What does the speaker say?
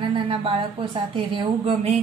નાના બાળકો સાથે રહેવું ગમે.